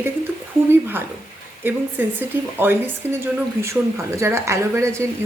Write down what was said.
এটা কিন্তু খুবই ভালো এবং সেন্সিটিভ অয়েলি স্কিনের জন্য ভীষণ ভালো। যারা aloe vera gel.